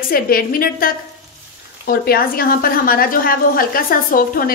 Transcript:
से 1.5 मिनट तक। और प्याज यहाँ पर हमारा जो है वो हल्का सा सॉफ्ट होने।